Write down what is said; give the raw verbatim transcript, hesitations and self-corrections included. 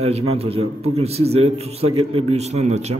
Ercüment Hoca. Bugün sizlere tutsak etme büyüsünü anlatacağım.